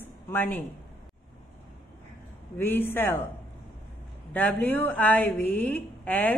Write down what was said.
Money. Whistle. WIVSTLE.